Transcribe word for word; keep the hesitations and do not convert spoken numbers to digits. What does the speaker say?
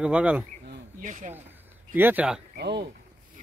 बगल ये चार। ये चार। ओ।